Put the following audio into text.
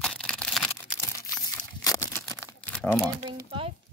Come on. Bring 5.